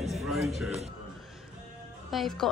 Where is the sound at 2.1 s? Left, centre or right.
Centre.